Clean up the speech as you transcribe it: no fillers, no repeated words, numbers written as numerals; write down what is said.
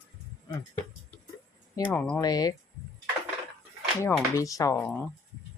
นี่ของน้องเล็ก นี่ของB2